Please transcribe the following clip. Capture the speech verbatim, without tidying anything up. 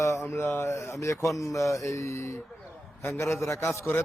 আমরা আমি এখন এই হ্যাঙ্গারে যারা কাজ করে।